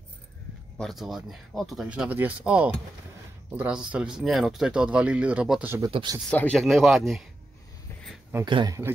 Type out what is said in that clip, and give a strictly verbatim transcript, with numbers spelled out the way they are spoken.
Bardzo ładnie. O, tutaj już nawet jest. O! Od razu z telewizji. Nie no, tutaj to odwalili robotę, żeby to przedstawić jak najładniej. Okej.